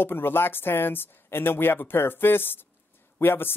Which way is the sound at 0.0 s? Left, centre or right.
Left.